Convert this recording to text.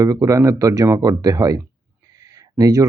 কোরআনের তর্জমা করতে হয়। নিজের।